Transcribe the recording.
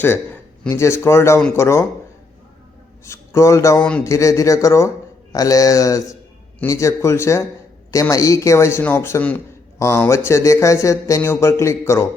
છે. નીચે scroll down કરો. સ્ક્રોલ ડાઉન ધીરે ધીરે કરો એટલે નીચે ખુલશે. તેમાં ઈ કેવાયસીનો ઓપ્શન વચ્ચે દેખાય છે, તેની ઉપર ક્લિક કરો.